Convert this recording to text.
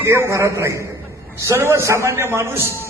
देवघरात राहील. सर्वसामान्य माणूस.